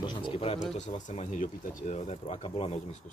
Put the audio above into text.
Možanský, práve preto sa vás chcem aj hneď opýtať, najprv, aká bola noc v.